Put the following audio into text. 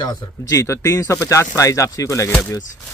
जी, तो 350 प्राइस आप सभी को लगेगा व्यूअर्स।